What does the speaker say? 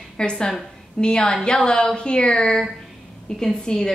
Here's some neon yellow here. You can see